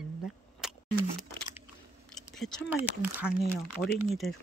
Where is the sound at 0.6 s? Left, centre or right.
Centre.